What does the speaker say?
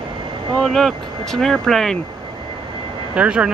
Oh look, it's an airplane. There's our